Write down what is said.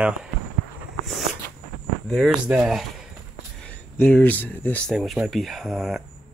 Now, there's that. There's this thing, which might be hot.